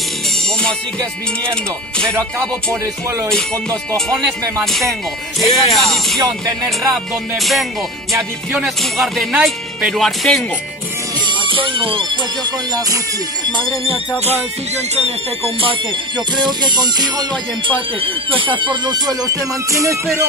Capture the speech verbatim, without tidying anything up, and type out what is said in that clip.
Como sigues viniendo, pero acabo por el suelo y con dos cojones me mantengo. Esa es mi adicción, tener rap donde vengo. Mi adicción es jugar de Nike, pero Artengo. Artengo, pues yo con la Gucci. Madre mía, chaval, si yo entro en este combate, yo creo que contigo no hay empate. Tú estás por los suelos, te mantienes, pero